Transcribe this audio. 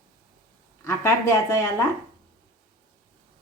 आकार द्यायचा याला.